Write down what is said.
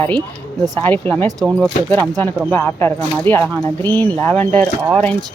இந்த சாரீ ஃபுல்லாமே stone works இருக்குது. ரம்ஜானுக்கு ரொம்ப ஆப்டாக இருக்கிற மாதிரி அழகான green, lavender, orange.